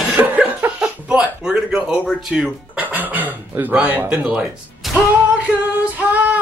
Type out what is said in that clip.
But we're going to go over to Ryan, dim the lights. Parker's house.